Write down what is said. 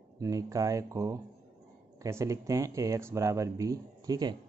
निकाय को कैसे लिखते हैं, ax बराबर b, ठीक है।